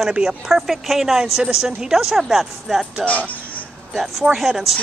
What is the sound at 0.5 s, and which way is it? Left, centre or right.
A woman's voice, centre.